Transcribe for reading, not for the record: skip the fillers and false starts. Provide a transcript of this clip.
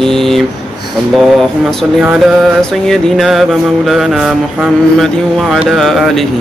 اللهم صل على سيدنا ومولانا محمد وعلى آله.